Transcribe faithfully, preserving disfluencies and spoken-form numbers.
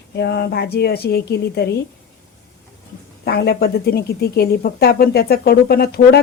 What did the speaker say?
भाजी अशी हे केली तरी चांगल्या पद्धतीने किती केली, फक्त आपण त्याचा कडूपणा थोडा.